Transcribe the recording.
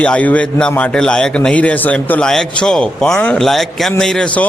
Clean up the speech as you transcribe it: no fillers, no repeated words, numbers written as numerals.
આયુર્વેદના માટે લાયક નહીં રહેશો. એમ તો લાયક છો, પણ લાયક કેમ નહીં રહેશો?